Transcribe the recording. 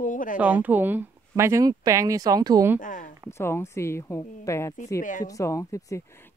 สองถุง หมายถึงแปลงนี่สองถุง จ้า 2 4 6 8 10 12 14